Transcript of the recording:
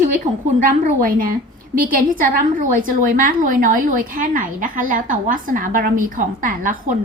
ชีวิตของคุณร่ำรวยนะ มีเกณฑ์ที่จะร่ำรวยจะรวยมากรวยน้อยรวยแค่ไหนนะคะ แล้วแต่วาสนาบารมีของแต่ละคน